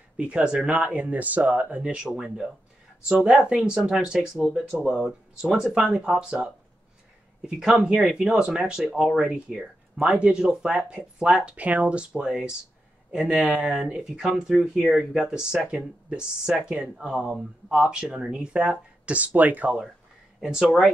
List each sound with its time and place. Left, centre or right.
0.2 s speech: centre
2.0 s speech: centre
13.4 s speech: right
13.9 s speech: centre
20.4 s speech: centre